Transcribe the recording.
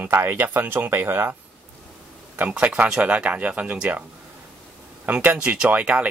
大約1分鐘俾佢啦。咁 click 翻出去啦，揀咗1分鐘之後，咁跟住再加另。